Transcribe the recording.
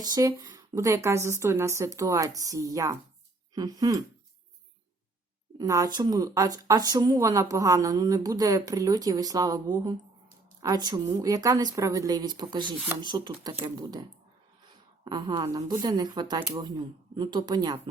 Буде якась застойна ситуація. Хм-хм. А чому вона погана? Ну, не буде прильотів, і слава Богу. А чому? Яка несправедливість? Покажіть нам, що тут таке буде? Ага, нам буде не хватати вогню. Ну, то понятно.